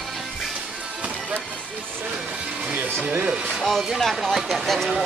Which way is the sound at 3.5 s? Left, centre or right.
Centre.